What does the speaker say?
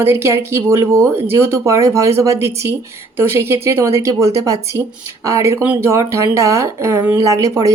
তোমাদেরকে আর কি বলবো, যেহেতু পরে ভয়েস ওভার দিচ্ছি তো সেই ক্ষেত্রে তোমাদেরকে বলতে পারছি। আর এরকম জ্বর ঠান্ডা লাগলে পরে।